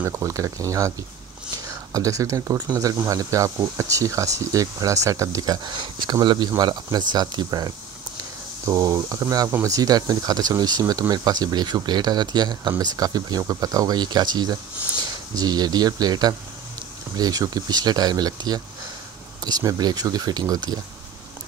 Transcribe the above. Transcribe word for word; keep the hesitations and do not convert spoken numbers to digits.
खोल के रखे हैं। यहाँ भी आप देख सकते हैं टोटल नज़र घुमाने पे आपको अच्छी खासी एक बड़ा सेटअप दिखा है। इसका मतलब ये हमारा अपना ज़ाती ब्रांड। तो अगर मैं आपको मज़ीद आइटमें दिखाता चलूँ इसी में, तो मेरे पास ये brake shoe plate आ जाती है। हम में से काफ़ी भाइयों को पता होगा ये क्या चीज़ है। जी ये डियर प्लेट है, ब्रेक शू की पिछले टायर में लगती है, इसमें ब्रेक शू की फ़िटिंग होती है।